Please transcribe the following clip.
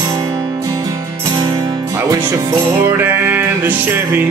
I wish a Ford and a Chevy.